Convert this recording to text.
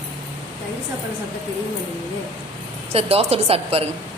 தயிர் சாப்பாடு சாப்பிட்டா தெரிய மாட்டேங்குது. சரி, தோசை தொட்டு சாப்பிட்டு பாருங்க.